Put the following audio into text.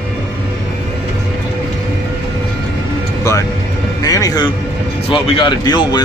But anywho, it's what we got to deal with.